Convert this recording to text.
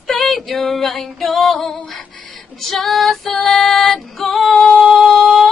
Failure, I know. Just let go.